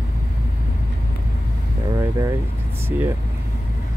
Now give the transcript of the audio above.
Yeah, right there, you can see it.